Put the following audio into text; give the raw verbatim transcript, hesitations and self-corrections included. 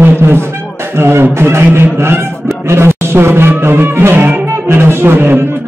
Let us uh, deny them that. Let us show them that we care. Let us show them.